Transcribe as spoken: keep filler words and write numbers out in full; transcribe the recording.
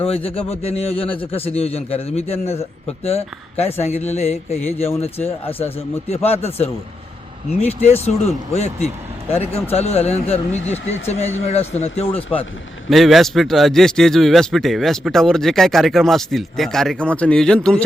ठरवायचं का मग त्या नियोजनाचं कसं नियोजन करायचं. मी त्यांना फक्त काय सांगितलेलं आहे की हे जेवणाचं असं असं, मग ते पाहतात सर्व. मी स्टेज सोडून वैयक्तिक कार्यक्रम चालू झाल्यानंतर मी जे स्टेजचं मॅनेजमेंट असतं ना तेवढंच पाहतो. म्हणजे व्यासपीठ, जे स्टेज व्यासपीठ आहे, व्यासपीठावर जे काही कार्यक्रम असतील त्या कार्यक्रमाचं नियोजन तुमच्या.